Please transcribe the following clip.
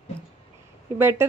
ये बैटर।